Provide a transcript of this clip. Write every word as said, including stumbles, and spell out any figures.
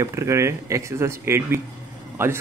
Chapter करें exercise eight B. आज।